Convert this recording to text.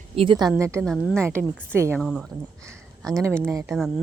ഇത് തന്നിട്ട് നന്നായിട്ട് മിക്സ് ചെയ്യണമെന്ന് പറഞ്ഞു. അങ്ങനെ പിന്നെ ഏട്ടൻ.